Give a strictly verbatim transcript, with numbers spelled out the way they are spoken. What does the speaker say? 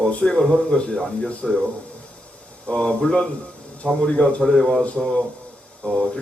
수행을 하는 것이 아니겠어요. 어, 물론 참 우리가 절에 와서 어,